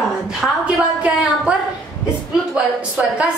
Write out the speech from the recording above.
धाव के बाद क्या है यहाँ पर? इस प्लुत स्वर का।